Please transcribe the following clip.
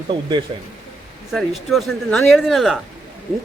ಉದ್ದೇಶ ಏನು? ಸರ್, ಇಷ್ಟು ವರ್ಷ ಅಂತ ನಾನು ಹೇಳ್ದಿನಲ್ಲ.